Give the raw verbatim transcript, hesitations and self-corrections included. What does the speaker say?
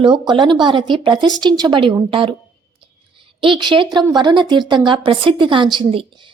కొలను భారతి ప్రతిష్ఠించబడి ఉంటారు. ఈ క్షేత్రం వరుణ తీర్థంగా ప్రసిద్ధిగాంచింది.